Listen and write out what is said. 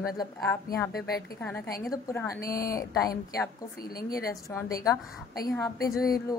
मतलब आप यहाँ पे बैठ के खाना खाएंगे तो पुराने टाइम की आपको फीलिंग ये रेस्टोरेंट देगा। और यहाँ पे जो ये लोग।